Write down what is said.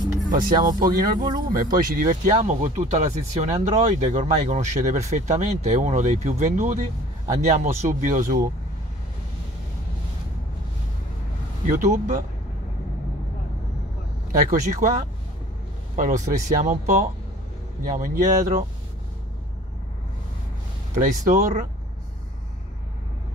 Passiamo un pochino il volume, poi ci divertiamo con tutta la sezione Android che ormai conoscete perfettamente, è uno dei più venduti. Andiamo subito su YouTube, eccoci qua, poi lo stressiamo un po', andiamo indietro, Play Store.